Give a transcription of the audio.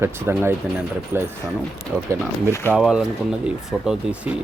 ఖచ్చితంగా అయితే నేను రిప్లై ఇస్తాను. ఓకేనా? మీరు కావాలనుకున్నది ఫోటో తీసి.